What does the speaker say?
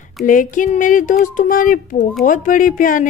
लेकिन मेरी दोस्त तुम्हारी बहुत बड़ी फैन।